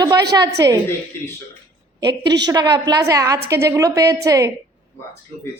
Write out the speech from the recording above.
পয়সা আছে। 3100 টাকা। 3100 টাকা প্লাস আজকে যেগুলো পেয়েছে। ও, আজকেও পেয়েছে।